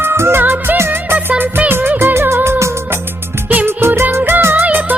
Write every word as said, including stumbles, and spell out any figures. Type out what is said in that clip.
నా చెంప సంపెంగలో కెంపు రంగాయ.